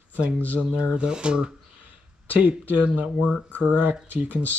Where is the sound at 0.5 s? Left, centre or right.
Right.